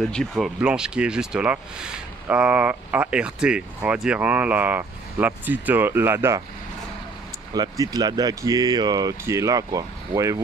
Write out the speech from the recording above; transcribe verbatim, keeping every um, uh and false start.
Jeep blanche qui est juste là, A R T, on va dire, hein, la, la petite Lada, la petite Lada qui est, euh, qui est là, quoi. Voyez-vous.